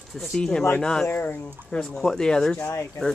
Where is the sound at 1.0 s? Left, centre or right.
Left.